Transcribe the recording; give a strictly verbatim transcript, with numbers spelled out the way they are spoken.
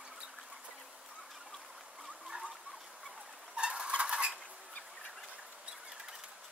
(no speech)